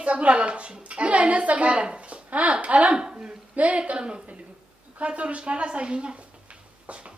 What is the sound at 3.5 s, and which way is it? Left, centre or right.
Speech, right.